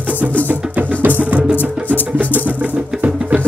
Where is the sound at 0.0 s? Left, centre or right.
Right.